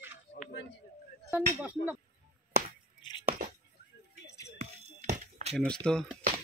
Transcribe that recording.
हेर्नुहोस् त।